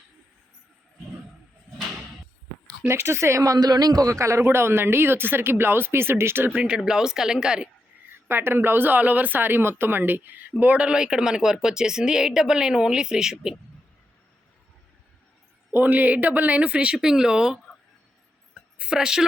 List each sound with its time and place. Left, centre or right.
2.8 s speech: right
3.4 s a man's voice: right
4.4 s speech: right
6.5 s speech: centre
8.1 s speech: right; by 13.6 s centre
15.7 s speech: right; by 17.6 s centre
18.8 s speech: centre